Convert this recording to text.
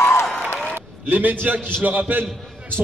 Les médias qui, je le rappelle, sont